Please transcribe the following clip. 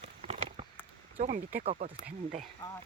조금 밑에 꺾어도 되는데. 아.